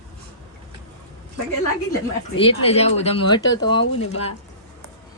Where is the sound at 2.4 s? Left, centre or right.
Left.